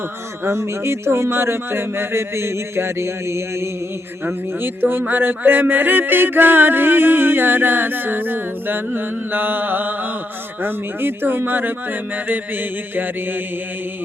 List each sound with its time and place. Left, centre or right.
0.4 s speech: right
4.3 s speech: right